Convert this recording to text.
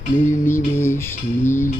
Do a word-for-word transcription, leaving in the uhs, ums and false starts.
নির্নিমেষ নীল।